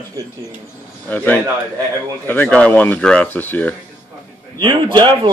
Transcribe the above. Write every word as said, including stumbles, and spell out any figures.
Good teams. Yeah, I think no, everyone I think I won the draft this year. You definitely.